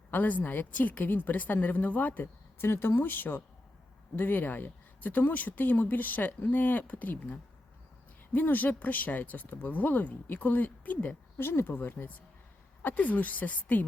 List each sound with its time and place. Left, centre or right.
0.1 s a woman's voice: left
11.3 s a woman's voice: left